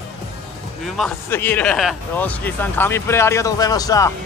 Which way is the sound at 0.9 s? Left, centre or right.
Centre.